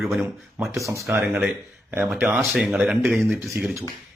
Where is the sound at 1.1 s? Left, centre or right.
Right.